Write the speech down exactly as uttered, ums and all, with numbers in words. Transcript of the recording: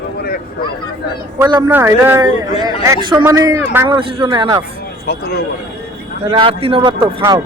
কইলাম না, এটা একশো মানে বাংলাদেশের জন্য এনাফ। সতেরো। তাহলে আর তিন ওভার তো ফাও।